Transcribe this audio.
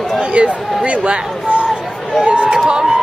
He is relaxed. He is calm.